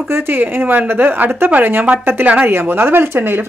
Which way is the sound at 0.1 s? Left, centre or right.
Right.